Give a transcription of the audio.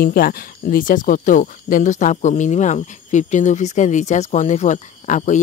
का रिचार्ज करते हो, then दोस्तों आपको मिनिमम 15 रुपीज़ का रिचार्ज करने पर आपको।